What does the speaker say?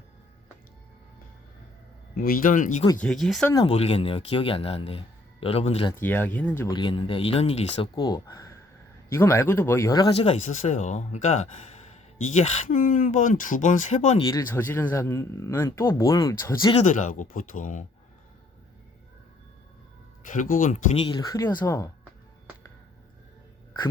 뭐 이런 이거 얘기했었나 모르겠네요. 기억이 안 나는데 여러분들한테 이야기했는지 모르겠는데 이런 일이 있었고 이거 말고도 뭐 여러 가지가 있었어요. 그러니까 이게 한 번, 두 번, 세 번 일을 저지른 사람은 또 뭘 저지르더라고 보통. 결국은 분위기를 흐려서.